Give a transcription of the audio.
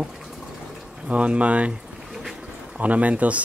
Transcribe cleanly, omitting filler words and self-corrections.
On my ornamental.